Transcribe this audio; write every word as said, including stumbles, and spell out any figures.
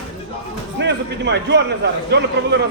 Знизу піднімай, дьорни зараз, дьорни, провели.